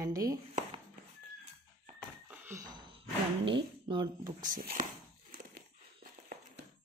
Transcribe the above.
అండి. ఇవన్నీ నోట్బుక్స్.